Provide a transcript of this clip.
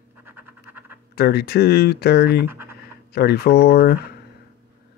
32, 30, 34.